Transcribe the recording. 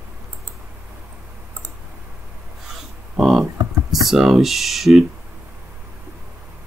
R تساوي should.